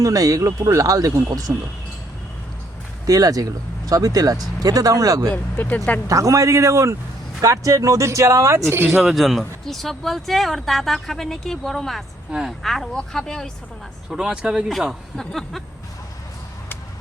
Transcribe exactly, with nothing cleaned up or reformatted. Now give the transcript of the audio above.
নেই, এগুলো পুরো লাল, দেখুন কত সুন্দর তেল আছে, এগুলো সবই তেল আছে, খেতে দারুণ লাগবে। পেটের দাগ। ঠাকুমা এদিকে দেখুন কাটছে নদীর চেলা মাছ। কিসবের জন্য? কি সব বলছে, ওর দাদা খাবে নাকি বড় মাছ, হ্যাঁ, আর ও খাবে ওই ছোট মাছ। ছোট মাছ খাবে কি সব?